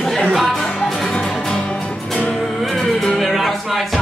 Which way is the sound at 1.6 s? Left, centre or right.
Left.